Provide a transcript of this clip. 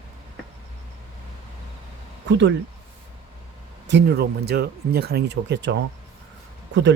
구들 길이로 먼저 입력하는 게 좋겠죠. 구들.